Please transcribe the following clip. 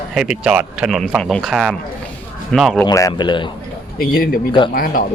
ให้ไปจอดถนนฝั่งตรงข้าม นอกโรงแรมไปเลย อย่างนี้เดี๋ยวมีดราม่าต่อ